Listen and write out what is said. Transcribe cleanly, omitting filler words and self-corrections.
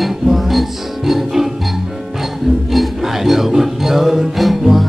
Wants. I know what Lola wants.